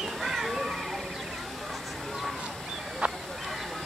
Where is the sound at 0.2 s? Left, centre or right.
Centre.